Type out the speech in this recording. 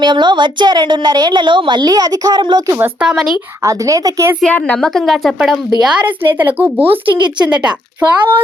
సమయంలో వచ్చే 2.5 ఏళ్లలో మళ్లీ అధికారంలోకి వస్తామని అధినేత కేసీఆర్ నమ్మకంగా చెప్పడం బీఆర్ఎస్ నేతలకు బూస్టింగ్ ఇచ్చిందట. ఫామ్.